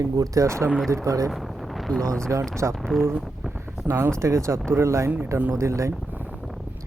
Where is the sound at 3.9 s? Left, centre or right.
Right.